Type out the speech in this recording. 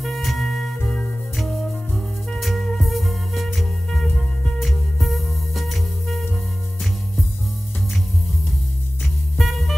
(no speech)